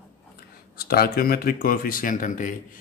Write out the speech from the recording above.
స్టాకియోమెట్రిక్ coefficient అంటే